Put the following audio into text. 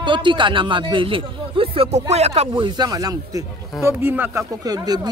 Totika na mabele, puisque kokweyaka boye eza malamu te. Tobimaka koke.